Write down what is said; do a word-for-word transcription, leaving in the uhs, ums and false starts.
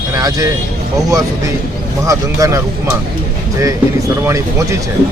અને આજે મહુવા સુધી મહાગંગાના રૂપમાં જે એની સરવાણી પહોંચી છે.